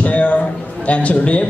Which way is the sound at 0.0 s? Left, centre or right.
Left.